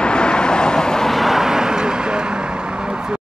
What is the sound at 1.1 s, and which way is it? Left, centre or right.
Vehicle, centre.